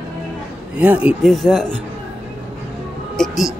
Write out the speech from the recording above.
Yeah, eat this up. Eat.